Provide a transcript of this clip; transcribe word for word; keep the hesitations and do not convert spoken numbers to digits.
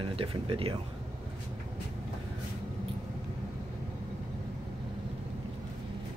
In a different video.